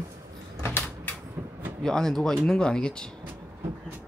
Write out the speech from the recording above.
이 안에 누가 있는 건 아니겠지?